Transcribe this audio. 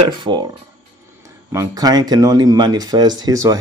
Therefore, mankind can only manifest his or